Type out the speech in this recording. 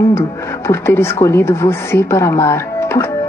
Por ter escolhido você para amar, por